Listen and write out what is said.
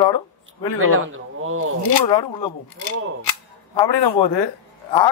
ராடும் வெளியில வரும். 3 ராடு உள்ள போகும். அப்படின்னும் போது.